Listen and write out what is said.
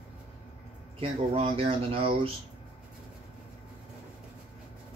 Can't go wrong there on the nose.